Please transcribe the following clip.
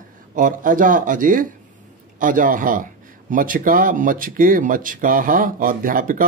और अजा अजे अजाहा, मच्छिका मच्छिके मच्छिकाहा और अध्यापिका।